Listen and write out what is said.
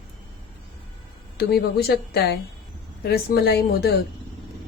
तुम्ही बघू शकताय, रसमलाई मोदक.